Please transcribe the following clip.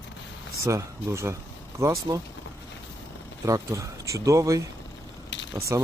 Все дуже класно. Трактор чудовий. А саме